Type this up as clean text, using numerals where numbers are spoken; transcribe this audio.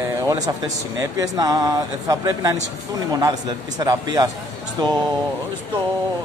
Όλες αυτές τις συνέπειες, θα πρέπει να ενισχυθούν οι μονάδες εντατικής θεραπείας στο